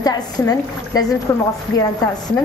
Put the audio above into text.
تاع السمن، لازم تكون مغرف كبيرة نتاع السمن.